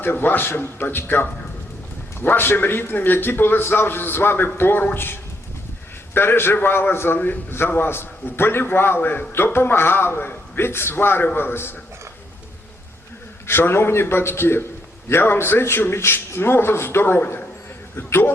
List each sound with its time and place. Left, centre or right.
0.0 s a man's voice: left
13.5 s a man's voice: left